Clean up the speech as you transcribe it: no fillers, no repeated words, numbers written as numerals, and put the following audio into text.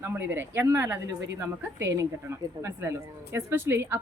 നമ്മളിവരെ. എന്നാൽ അതിലുപരി നമുക്ക് തേനും കിട്ടണം. മനസ്സിലായല്ലോ? എസ്പെഷ്യലി.